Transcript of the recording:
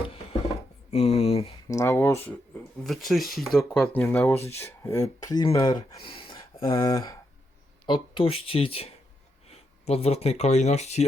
Wyczyścić dokładnie, nałożyć primer, odtuścić w odwrotnej kolejności.